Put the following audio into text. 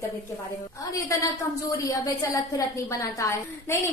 तबीयत के बारे में? अरे इतना कमजोरी है, अबे चलत फिरत नहीं बनाता है। नहीं।